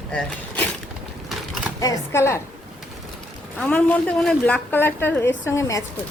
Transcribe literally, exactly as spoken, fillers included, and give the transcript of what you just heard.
Ash. Ash colour. আমার মধ্যে মনে হয় ব্ল্যাক কালারটা এর সঙ্গে ম্যাচ করছে।